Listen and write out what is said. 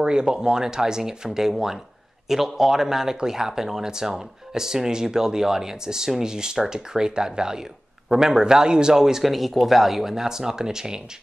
Worry about monetizing it from day one. It'll automatically happen on its own as soon as you build the audience, as soon as you start to create that value. Remember, value is always going to equal value, and that's not going to change.